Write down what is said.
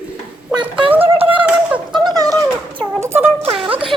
ഭർത്താവിന്റെ കൂട്ടുകാരെല്ലാം പെട്ടെന്ന് കയറി വന്നു. ചോദിച്ചതോ ക്യാരറ്റ്.